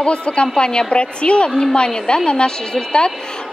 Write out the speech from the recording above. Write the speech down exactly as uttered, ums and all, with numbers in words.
Руководство компании обратило внимание, да, на наш результат.